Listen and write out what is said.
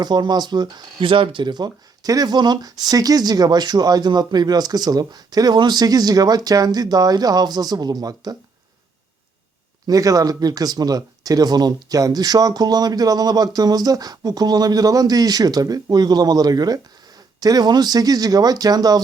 Performanslı güzel bir telefon. Telefonun 8 GB, şu aydınlatmayı biraz kısalım. Telefonun 8 GB kendi dahili hafızası bulunmakta. Ne kadarlık bir kısmını telefonun kendi. Şu an kullanabilir alana baktığımızda bu kullanabilir alan değişiyor tabi uygulamalara göre. Telefonun 8 GB kendi hafızası.